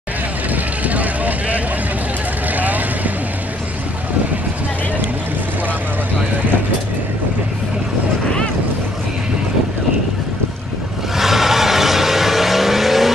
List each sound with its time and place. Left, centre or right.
0.5 s vehicle: right
11.1 s vehicle: centre